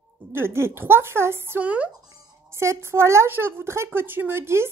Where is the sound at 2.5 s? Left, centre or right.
Right.